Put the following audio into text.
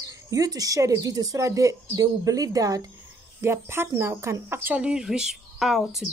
You to share the video so that they will believe that their partner can actually reach out to.